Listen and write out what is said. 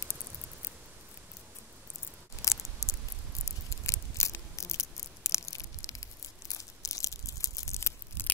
(no speech)